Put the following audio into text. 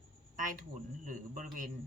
ใต้ถุนหรือบริเวณ